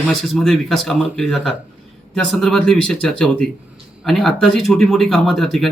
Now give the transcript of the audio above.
MICSमध्ये विकास कामं केली जातात, त्या संदर्भातली विशेष चर्चा होती आणि आत्ता जी छोटी मोठी कामं त्या ठिकाणी.